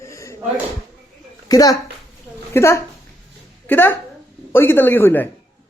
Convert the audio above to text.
কিতা কিতা কিতা ওই কিতা লাগি কইলাই?